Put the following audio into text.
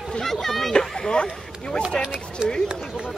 You look like a minger, right? You always stand next to people that